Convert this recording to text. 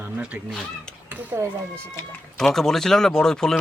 রান্নার টেকনিক আছে। তিতো হয়ে যায় বেশি তাহলে। তোমাকে বলেছিলাম না বড় ফুলের।